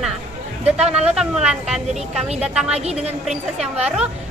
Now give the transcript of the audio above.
Nah, 2 tahun lalu kami Mulan kan, jadi kami datang lagi dengan princess yang baru.